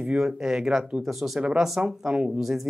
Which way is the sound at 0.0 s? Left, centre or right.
Centre.